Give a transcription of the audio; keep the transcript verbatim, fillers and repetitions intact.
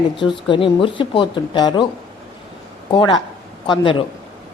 చూసుకొని మురిసిపోతుంటారు కూడా కొందరు.